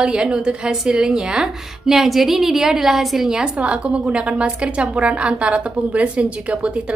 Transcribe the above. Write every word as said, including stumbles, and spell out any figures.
Kalian untuk hasilnya. Nah, jadi ini dia adalah hasilnya setelah aku menggunakan masker campuran antara tepung beras dan juga putih telur.